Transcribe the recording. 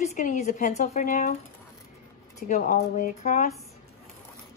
Just going to use a pencil for now to go all the way across.